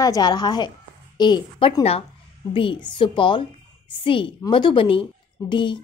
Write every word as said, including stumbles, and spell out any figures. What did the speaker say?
जा रहा है? A Patna, B Supaul, C Madhubani, D.